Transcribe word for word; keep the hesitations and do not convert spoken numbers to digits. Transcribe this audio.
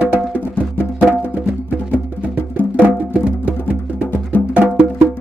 (no speech)